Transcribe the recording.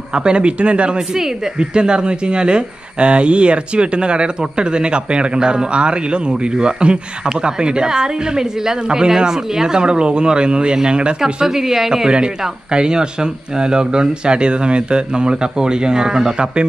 അപ്പോൾ എന്നെ ബിറ്റ് എന്താണെന്ന് വെച്ച് കഴിഞ്ഞാൽ ഈ ഇറച്ചി വെട്ടുന്ന കടയുടെ തൊട്ടടുത്ത് തന്നെ കപ്പയും കിടക്കണ്ടായിരുന്നു. 6 കിലോ 100 രൂപ. അപ്പോൾ കപ്പയും കിട്ടിയ 6 കിലോ മേടിച്ചില്ല. അപ്പോൾ ഇന്നത്തെ നമ്മുടെ വ്ലോഗ് എന്ന് പറയുന്നത് ഞങ്ങളുടെ സ്പെഷ്യൽ കപ്പ ബിരിയാണി. കഴിഞ്ഞ വർഷം ലോക്ക്ഡൗൺ സ്റ്റാർട്ട് ചെയ്ത സമയത്ത് നമ്മൾ കപ്പ പൊളിക്കാൻ ഓർക്കണ്ടോ? കപ്പയും.